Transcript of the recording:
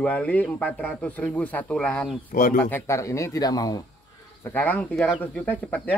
Juali 400.000 satu lahan 4 hektar ini tidak mau. Sekarang 300 juta cepat ya.